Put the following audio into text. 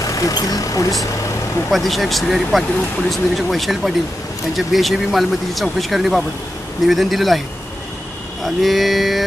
येथील पोलीस उपाधीक्षक श्रीहरी पाटील व पोलीस निरीक्षक वैशाली पाटील यांच्या बेहिशेबी मालमत्तेची चौकशी करण्याबाबत निवेदन दिलेलं आहे. आणि